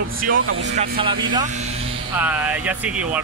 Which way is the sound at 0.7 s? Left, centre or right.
Centre.